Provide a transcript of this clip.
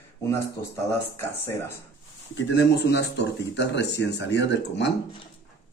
Unas tostadas caseras. Aquí tenemos unas tortillitas recién salidas del comal.